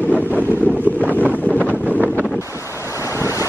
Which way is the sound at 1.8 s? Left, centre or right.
Left.